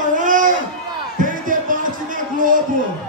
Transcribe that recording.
Amanhã tem debate na Globo.